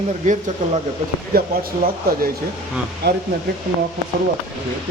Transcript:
અંદર ગેર ચક્કર લાગે, પછી બીજા પાર્ટ્સ લાગતા જાય છે. આ રીતના ટ્રેક્ટરનો આખો શરૂઆત થાય છે.